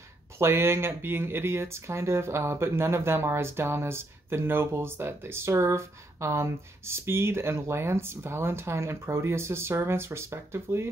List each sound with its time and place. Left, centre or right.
0.4 s speech: right